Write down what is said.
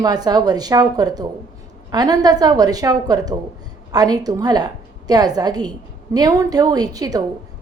प्रेमाचा वर्षाव करतो, आनंदाचा वर्षाव करतो आणि तुम्हाला त्या जागी नेऊन ठेवू इच्छितो.